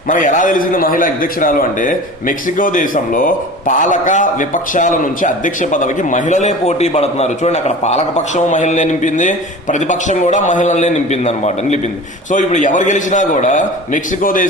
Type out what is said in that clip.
మనకి ఎలా తెలిసింది మహిళా అధ్యక్షురాలు అంటే, మెక్సికో దేశంలో పాలక విపక్షాల నుంచి అధ్యక్ష పదవికి మహిళలే పోటీ పడుతున్నారు. చూడండి, అక్కడ పాలక పక్షం మహిళలే నింపింది, ప్రతిపక్షం కూడా మహిళలనే నింపింది అనమాట, నిలిపింది. సో ఇప్పుడు ఎవరు గెలిచినా కూడా మెక్సికో దేశం.